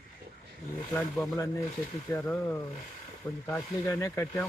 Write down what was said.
ఇట్లాంటి బొమ్మలన్నీ తెప్పించారు. కొంచెం కాస్ట్లీగానే కట్టాం.